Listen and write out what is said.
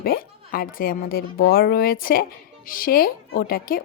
আর যে আমাদের বর রয়েছে সে ওটাকে।